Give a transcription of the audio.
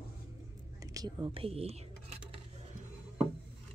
The cute little piggy.